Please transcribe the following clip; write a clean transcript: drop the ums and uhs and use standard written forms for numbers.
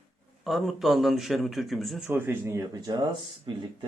Armut Dalından Düşer mi türkümüzün solfejini yapacağız birlikte.